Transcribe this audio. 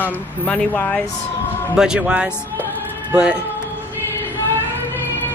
Money-wise, budget-wise, but.